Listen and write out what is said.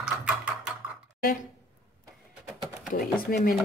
तो इसमें मैंने।